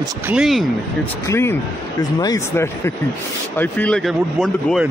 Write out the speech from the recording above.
It's clean. It's clean. It's nice that I feel like I would want to go and